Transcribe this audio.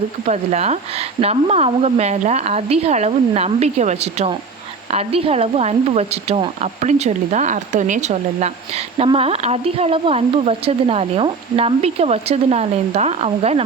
அதுக்கு பதிலாக நம்ம அவங்க மேலே அதிக அளவு நம்பிக்கை வச்சிட்டோம், அதிக அளவு அன்பு வச்சிட்டோம் அப்படின்னு சொல்லி தான் அர்த்தம்னே சொல்லலாம். நம்ம அதிக அளவு அன்பு வச்சதுனாலையும் நம்பிக்கை வச்சதுனாலையும் தான் அவங்க.